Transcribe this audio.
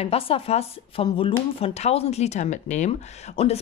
Ein Wasserfass vom Volumen von 1000 Liter mitnehmen und es